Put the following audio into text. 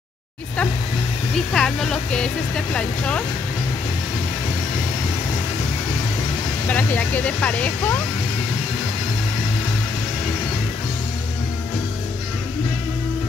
Aquí están lijando lo que es este planchón para que ya quede parejo.